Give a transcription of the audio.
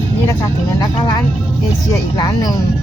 นี่นะคะถึงแล้วนะคะร้านเอเชียอีกร้านหนึ่ง